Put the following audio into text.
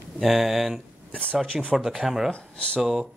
And it's searching for the camera. So